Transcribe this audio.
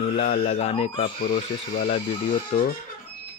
लगाने का प्रोसेस वाला वीडियो। तो।